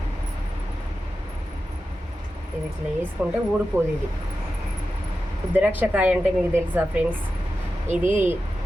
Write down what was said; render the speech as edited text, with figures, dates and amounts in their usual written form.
ఇది ఇట్లా వేసుకుంటే ఊడిపోదు. ఇది రుద్రాక్షకాయ అంటే మీకు తెలుసా ఫ్రెండ్స్? ఇది.